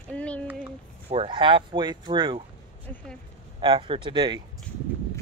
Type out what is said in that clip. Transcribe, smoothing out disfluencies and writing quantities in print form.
It means we're halfway through after today.